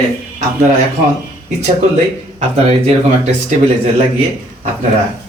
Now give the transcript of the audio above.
আপনারা এখন ইচ্ছা করলেই আপনারা এই যেরকম একটা স্টেবিলাইজার লাগিয়ে আপনারা।